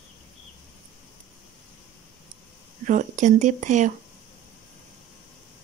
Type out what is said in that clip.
Rồi chân tiếp theo.